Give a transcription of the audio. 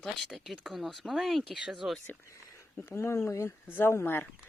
Бачите, квітконос маленький ще зовсім. І, по-моєму, він завмер.